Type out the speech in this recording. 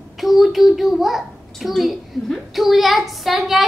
To do what? To let Sunday.